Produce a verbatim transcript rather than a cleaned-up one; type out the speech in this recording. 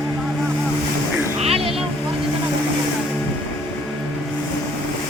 ஆள் எல்லாம்.